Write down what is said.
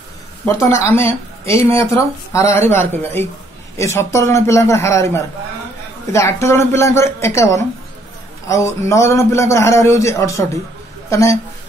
ବର୍ତ୍ତମାନ ଆମେ ଏଇ ମ୍ୟାଥର ହାରାହାରି ବାହାର କରିବା। ଏଇ 17 ଜଣ ପିଲାଙ୍କର ହାରାହାରି ମାର୍କ ଯଦି 8 ଜଣ ପିଲାଙ୍କର 51 ଆଉ 9 ଜଣ ପିଲାଙ୍କର ହାରାହାରି ହେଉଛି 68, ତାହେଲେ।